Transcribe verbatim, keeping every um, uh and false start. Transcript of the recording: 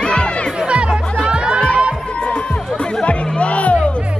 Everybody close.